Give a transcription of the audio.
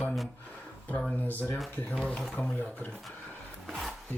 Питанням правильної зарядки гелевих акумуляторів.